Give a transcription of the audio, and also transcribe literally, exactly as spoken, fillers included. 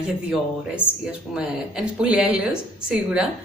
για δύο ώρες ή ας πούμε ένας πολυέλαιος, σίγουρα.